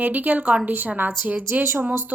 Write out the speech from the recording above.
Medical condition আছে, যে সমস্ত।